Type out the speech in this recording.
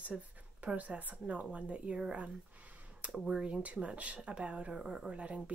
Process, not one that you're worrying too much about or letting be.